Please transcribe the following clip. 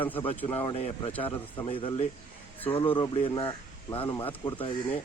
ವಿಧಾನಸಭಾ ಚುನಾವಣೆಯ ಪ್ರಚಾರದ ಸಮಯದಲ್ಲಿ ಸೋಲೂರು ಹೋಬಳಿಯನ್ನು ನಾನು ಮಾತು ಕೊಡ್ತಾ ಇದ್ದೀನಿ.